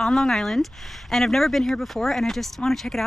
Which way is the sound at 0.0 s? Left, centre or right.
Centre.